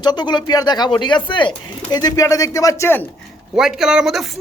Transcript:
যতগুলো পেয়ার দেখাবো, ঠিক আছে? এই যে পেয়ারটা দেখতে পাচ্ছেন হোয়াইট কালারের মধ্যে।